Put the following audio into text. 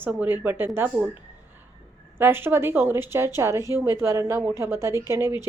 समोरील बटन दाबून राष्ट्रवादी काँग्रेसच्या चारही उमेदवारांना मोठ्या मताधिक्याने विजयी.